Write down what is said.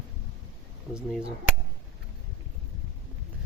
Знизу.